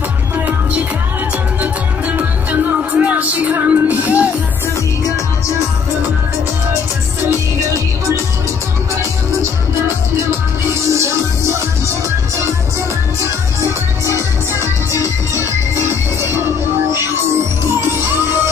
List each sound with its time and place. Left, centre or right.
0.5 s music: centre
10.9 s music: right
14.0 s music: left
15.7 s music: right